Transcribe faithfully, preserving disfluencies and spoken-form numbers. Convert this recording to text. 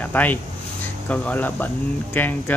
Tây, còn gọi là bệnh can.